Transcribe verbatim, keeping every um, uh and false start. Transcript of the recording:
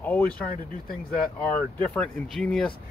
Always trying to do things that are different, ingenious.